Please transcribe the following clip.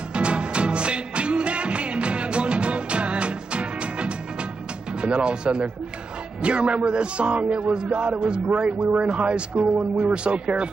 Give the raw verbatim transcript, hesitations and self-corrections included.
Said, do that hand jive one more time. And then all of a sudden they're, you remember this song? It was God, it was great. We were in high school and we were so carefree.